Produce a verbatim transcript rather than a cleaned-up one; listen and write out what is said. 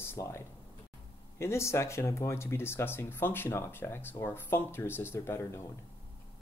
Slide. In this section, I'm going to be discussing function objects, or functors as they're better known.